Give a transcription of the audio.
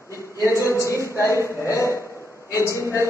ये जो gene type है, ये जीन टाइप।